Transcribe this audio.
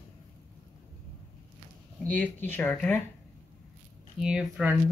ये इसकी शर्ट है, ये फ्रंट।